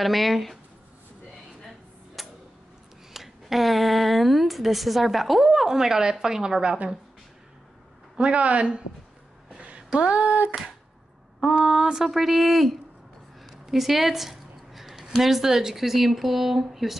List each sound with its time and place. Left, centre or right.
0.0 s speech: centre
2.2 s tick-tock: centre
3.1 s a woman's voice: centre
8.2 s speech: right
9.5 s a sound: right
9.9 s speech: right
11.4 s speech: centre
13.4 s a sound: centre
15.1 s speech: centre